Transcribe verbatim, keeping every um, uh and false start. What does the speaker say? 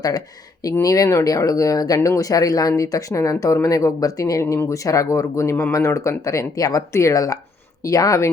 ಈಗ ನೀವೇ ನೋಡಿ, ಅವಳಿಗೆ ಗಂಡಂಗೆ ಹುಷಾರಿಲ್ಲ ಅಂದಿದ ತಕ್ಷಣ ನಾನು ತವ್ರ ಮನೆಗೆ ಹೋಗಿ ಬರ್ತೀನಿ ಹೇಳಿ, ನಿಮ್ಗೆ ಹುಷಾರಾಗೋವರೆಗೂ ನಿಮ್ಮಮ್ಮ ನೋಡ್ಕೊತಾರೆ ಅಂತ ಯಾವತ್ತೂ ಹೇಳಲ್ಲ. ಯಾವ.